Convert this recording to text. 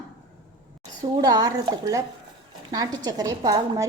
சூடு ஆறுறதுக்குள்ளே நாட்டு சர்க்கரையை பாகு மாதிரி.